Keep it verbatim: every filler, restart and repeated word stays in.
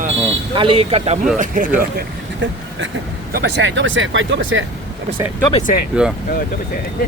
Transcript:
Ali ka tam. Yeah, yeah. Cho bà xe, cho bà xe, quay cho bà xe, cho bà xe, cho bà xe. Yeah. Ờ, cho bà xe.